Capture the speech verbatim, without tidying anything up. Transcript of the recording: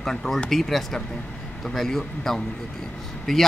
Control D press करते हैं तो वैल्यू डाउन हो जाती है। तो ये।